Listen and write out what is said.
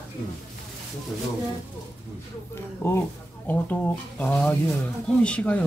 또, 아, 예. 구미시가요.